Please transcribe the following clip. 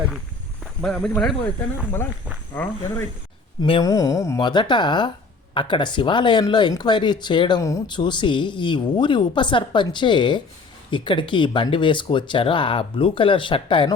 म्हणजे मराठी बोलता ना तुम्हाला? येणार. మేము మొదట అక్కడ శివాలయంలో ఎంక్వైరీ చేయడం చూసి ఈ ఊరి ఉప సర్పంచే ఇక్కడికి బండి వేసుకువచ్చారు. ఆ blue colour shirt ఆయన.